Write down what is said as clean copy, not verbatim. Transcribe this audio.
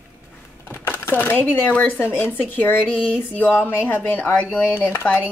So maybe there were some insecurities. You all may have been arguing and fighting.